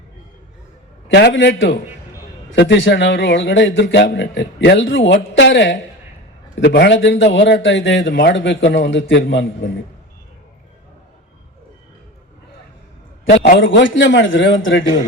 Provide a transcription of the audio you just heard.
Cabinet Satish ಅಣ್ಣವರು ಒಳಗಡೆ ಇದ್ರು ಕ್ಯಾಬಿನೆಟ್ ಎಲ್ಲರೂ ಒಟ್ಟಾರೆ ಇದು ಬಹಳ ದಿನದ ಹೋರಾಟ ಇದೆ, ಇದು ಮಾಡಬೇಕು ಅನ್ನೋ ಒಂದು ತೀರ್ಮಾನಕ್ಕೆ ಬನ್ನಿ. ಅವರು ಘೋಷಣೆ ಮಾಡಿದ್ರು ರೇವಂತ್ ರೆಡ್ಡಿ ಅವರು.